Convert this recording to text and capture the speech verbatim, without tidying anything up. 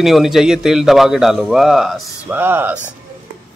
नहीं होनी चाहिए, तेल दबा के डालो, बस बस।